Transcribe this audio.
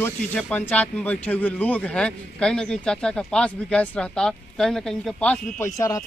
जो चीज़ें पंचायत में बैठे हुए लोग हैं, कहीं ना कहीं चाचा के पास भी गैस रहता, कहीं ना कहीं इनके पास भी पैसा रहता।